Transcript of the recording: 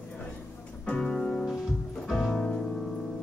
(no speech)